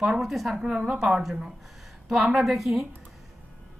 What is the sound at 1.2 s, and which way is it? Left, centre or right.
A woman's voice, centre.